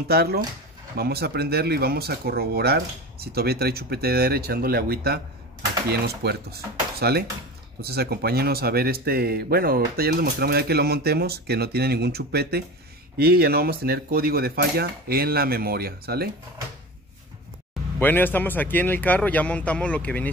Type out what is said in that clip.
Montarlo, vamos a prenderlo y vamos a corroborar si todavía trae chupete de aire echándole agüita aquí en los puertos, ¿sale? Entonces acompáñenos a ver este, bueno, ahorita ya les mostramos ya que lo montemos, que no tiene ningún chupete y ya no vamos a tener código de falla en la memoria, ¿sale? Bueno, ya estamos aquí en el carro, ya montamos lo que viene